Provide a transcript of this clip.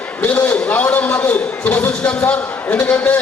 మీరు రావడం మాకు శుభసూచకం సార్. ఎందుకంటే.